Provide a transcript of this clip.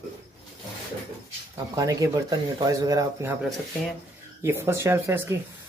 आप खाने के बर्तन या टॉयज़ वगैरह आप यहाँ पर रख सकते हैं। ये फर्स्ट शेल्फ है इसकी।